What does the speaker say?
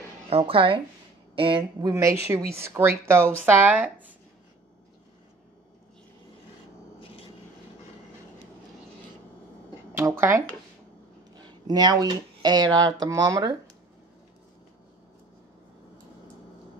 Okay, and we make sure we scrape those sides. Okay, now we add our thermometer.